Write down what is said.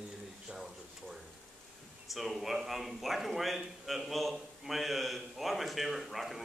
Unique challenges for you? So what? Black and white. Well, a lot of my favorite rock and